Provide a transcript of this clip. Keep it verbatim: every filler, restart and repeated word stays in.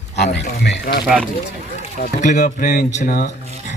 ఆమేన్. ప్రార్థించండి. మిక్కిలిగా ప్రేమించిన.